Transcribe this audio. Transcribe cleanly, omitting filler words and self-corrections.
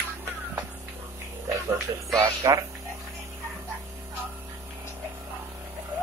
Kita sosis bakar.